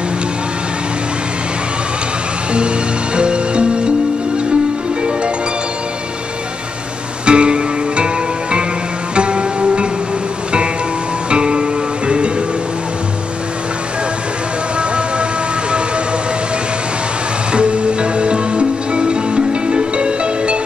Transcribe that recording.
(no speech)